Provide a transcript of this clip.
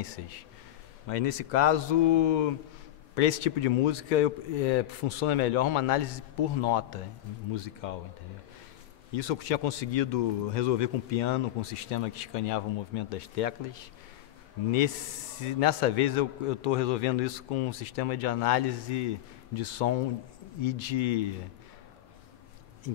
Mas nesse caso, para esse tipo de música, funciona melhor uma análise por nota musical, entendeu? Isso eu tinha conseguido resolver com o piano, com um sistema que escaneava o movimento das teclas. Nessa vez eu estou resolvendo isso com um sistema de análise de som e de